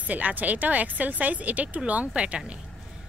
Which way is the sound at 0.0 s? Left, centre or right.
Right.